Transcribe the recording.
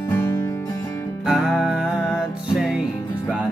I changed by.